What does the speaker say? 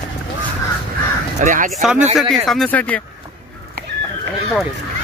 अरे आगे। सामने से हटिए, सामने से हटिए।